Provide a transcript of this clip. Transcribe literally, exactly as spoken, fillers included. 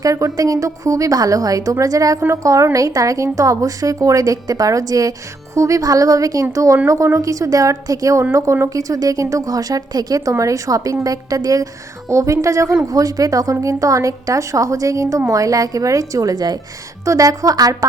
করতে কিন্তু খুবই ভালো হয়। তোমরা যারা এখনও করো নাই তারা কিন্তু অবশ্যই করে দেখতে পারো যে খুবই ভালোভাবে কিন্তু অন্য কোনো কিছু দেওয়ার থেকে, অন্য কোনো কিছু দিয়ে কিন্তু ঘষার থেকে তোমার এই শপিং ব্যাগটা দিয়ে ওভেনটা যখন ঘষবে তখন কিন্তু অনেকটা সহজে কিন্তু ময়লা একেবারেই চলে যায়। তো দেখো আর।